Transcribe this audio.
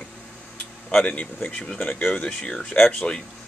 I didn't even think she was going to go this year. Actually,